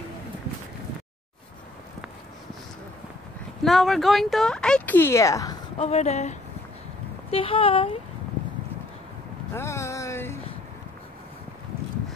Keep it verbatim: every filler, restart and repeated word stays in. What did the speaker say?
Now we're going to IKEA. Over there. Say hi. Hi.